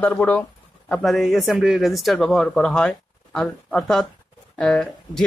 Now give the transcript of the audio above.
মাদারবোর্ডও আপনার এই SMD register ব্যবহার করা হয়। আর অর্থাৎ।